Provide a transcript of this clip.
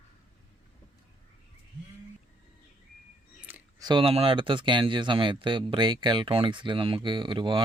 so നമ്മൾ അടുത്ത scan ചെയ്ത സമയത്ത് ബ്രേക്ക് ഇലക്ട്രോണിക്സിൽ നമുക്ക് ഒരുപാട്